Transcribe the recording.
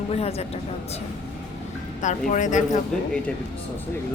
90,000 টাকা। আচ্ছা, তারপরে দেখাবো এই টাইপের কিছু আছে, এগুলো।